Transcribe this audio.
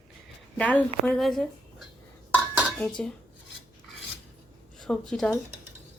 ডাল হয়ে গেছে, এই যে সবজি ডাল।